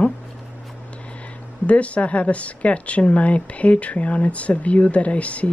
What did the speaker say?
This I have a sketch in my Patreon. It's a view that I see.